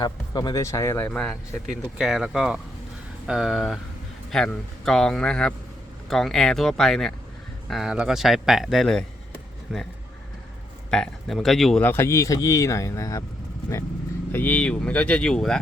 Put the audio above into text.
ครับก็ไม่ได้ใช้อะไรมาก ใช้ตีนตุ๊กแกแล้วก็ แผ่นกรองนะครับกรองแอร์ทั่วไปเนี่ย แล้วก็ใช้แปะได้เลย เนี่ย แปะเดี๋ยวมันก็อยู่แล้วขยี้ขยี้หน่อยนะครับเนี่ยขยี้อยู่มันก็จะอยู่แล้ว